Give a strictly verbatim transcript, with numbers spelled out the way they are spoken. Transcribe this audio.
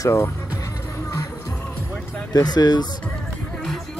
So this is